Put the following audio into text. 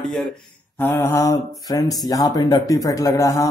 Dear, हाँ हाँ friends, यहाँ पे इंडक्टिव इफेक्ट लग रहा है। हाँ।